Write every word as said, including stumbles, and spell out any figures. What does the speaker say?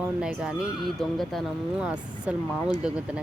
ఉన్నాయి కానీ ఈ దొంగతనము అస్సలు మామూలు దొంగతనం.